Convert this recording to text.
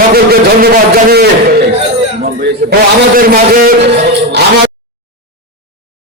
সকলকে ধন্যবাদ জানিয়ে ও আমাদের মাঝে আমার।